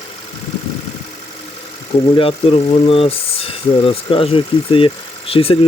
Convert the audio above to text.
Акумулятор у нас, зараз скажу, який це є. 60.